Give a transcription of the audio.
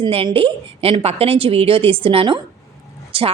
అండి, నేను పక్క నుంచి వీడియో తీస్తున్నాను.